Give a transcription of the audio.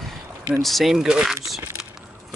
And then same goes for